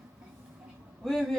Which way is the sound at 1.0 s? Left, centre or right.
Centre.